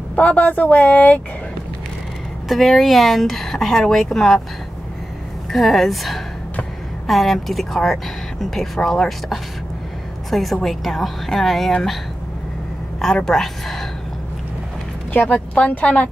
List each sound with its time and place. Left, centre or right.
0.1 s speech: left
2.4 s speech: centre
5.5 s speech: centre
13.0 s speech: centre
15.1 s speech: left